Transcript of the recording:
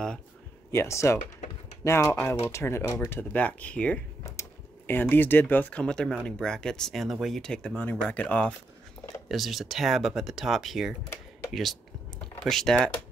Yeah, so now I will turn it over to the back here. And these did both come with their mounting brackets, and the way you take the mounting bracket off is there's a tab up at the top here. You just push that.